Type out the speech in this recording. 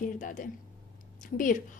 Yerdədir. 1.